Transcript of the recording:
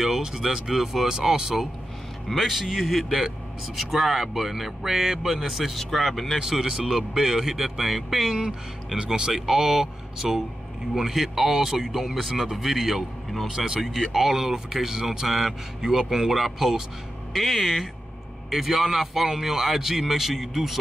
Because that's good for us also. Make sure you hit that subscribe button, that red button that says subscribe, and next to it it's a little bell. Hit that thing, bing, and it's gonna say all. So you want to hit all so you don't miss another video. You know what I'm saying? So you get all the notifications on time. You up on what I post. And if y'all not following me on IG, make sure you do so.